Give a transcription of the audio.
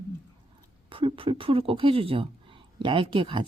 풀을 꼭 해주죠. 얇게 가지.